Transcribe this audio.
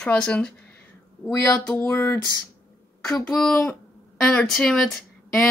Present. We have the words Kuboom Entertainment.